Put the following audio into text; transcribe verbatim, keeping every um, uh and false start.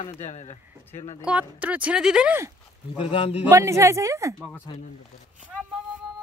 कत्रो छिर्न दिँदैन, भित्र जान दिँदैन, बन्ने छैन। छैन।